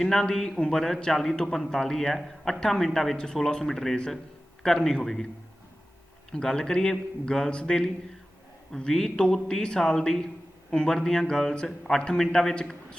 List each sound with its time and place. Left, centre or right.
0.0 s a man's voice: centre
6.3 s a man's voice: centre
12.5 s a man's voice: centre